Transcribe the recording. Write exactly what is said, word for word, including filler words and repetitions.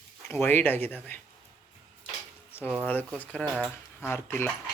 Wide ಆಗಿದ್ದಾವೆ. So ಅದಕ್ಕೋಸ್ಕರ ಹಾರ್ತಿಲ್ಲ.